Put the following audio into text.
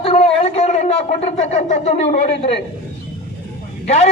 ಹೇಳಿಕೆಗಳನ್ನ ಕೊಟ್ಟಿರ್ತಕ್ಕಂಥದ್ದು ನೀವು ನೋಡಿದ್ರಿ.